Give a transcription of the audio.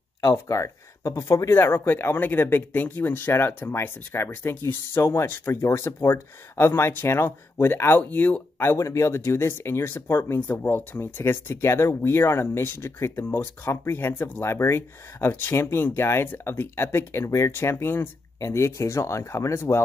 Elfguard. But before we do that real quick, I want to give a big thank you and shout out to my subscribers. Thank you so much for your support of my channel. Without you, I wouldn't be able to do this, and your support means the world to me because together we are on a mission to create the most comprehensive library of champion guides of the epic and rare champions and the occasional uncommon as well.